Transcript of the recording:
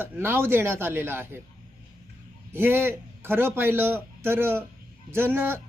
नाव देण्यात आलेलं आहे. हे खरं पाहिलं तर जन.